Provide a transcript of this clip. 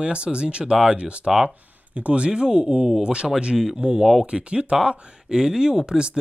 Essas entidades, tá? Inclusive, vou chamar de Moonwalk aqui, tá? Ele, o presidente.